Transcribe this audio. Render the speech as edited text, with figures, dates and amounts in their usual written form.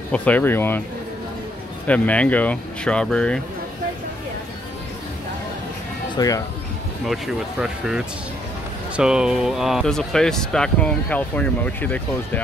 What flavor you want? They have mango, strawberry. So I got mochi with fresh fruits. So there's a place back home, California Mochi, they closed down.